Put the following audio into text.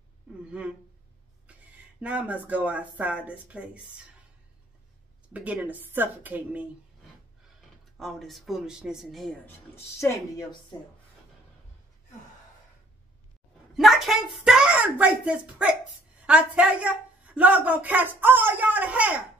Now I must go outside this place. It's beginning to suffocate me. All this foolishness in here. You should be ashamed of yourself. And I can't stand racist pricks. I tell you, Lord gonna catch all y'all to hell.